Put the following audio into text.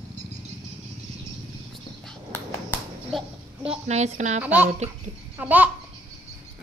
Dek, dek. Nangis kenapa lo, Dik? Adek.